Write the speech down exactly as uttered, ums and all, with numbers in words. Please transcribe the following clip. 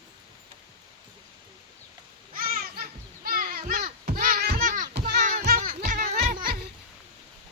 Mama, mama, mama, mama.